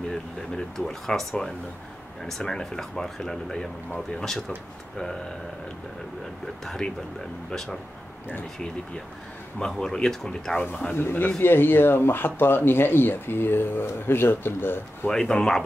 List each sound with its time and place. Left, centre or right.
0.6 s speech: centre
6.6 s speech: centre
9.6 s speech: centre
11.0 s speech: left
15.0 s speech: centre